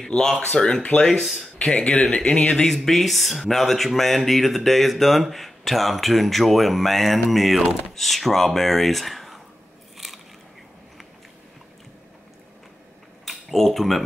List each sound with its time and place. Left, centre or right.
0.0 s speech: centre
1.2 s speech: centre
1.6 s speech: left
2.6 s speech: centre
9.9 s biting: centre
13.2 s a sound: centre